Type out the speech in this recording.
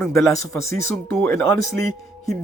Ng The Last of Us Season 2 and honestly, hindi